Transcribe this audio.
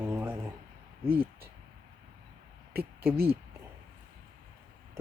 Wheat, pick wheat.